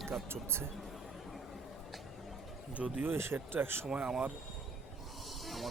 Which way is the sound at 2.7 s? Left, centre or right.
Right.